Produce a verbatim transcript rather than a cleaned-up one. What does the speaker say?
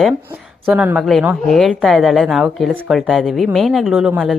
So ನನ್ನ ಮಗಳೇನೋ ಹೇಳ್ತಾ ಇದ್ದಾಳೆ, ನಾವು ಕೇಳಿಸ್ಕೊಳ್ತಾ ಇದ್ದೀವಿ. ಮೇಯ್ನಾಗಿ ಲೂಲು ಮಾಲಲ್ಲಿ.